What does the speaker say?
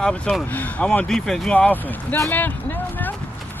Opportunity. I'm on defense, you on offense. Don't matter. Don't matter.